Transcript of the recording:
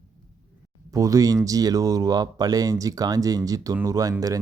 புது இஞ்சி 70 ரூபா, பழைய இஞ்சி காஞ்ச இஞ்சி 90 ரூபா இந்த.